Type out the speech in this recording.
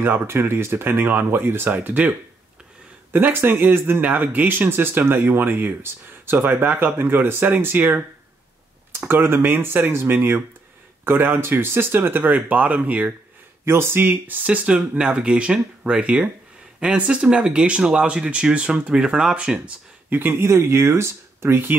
Opportunities depending on what you decide to do. The next thing is the navigation system that you want to use. So if I back up and go to settings here, go to the main settings menu, go down to system at the very bottom here, you'll see system navigation right here. And system navigation allows you to choose from three different options. You can either use three key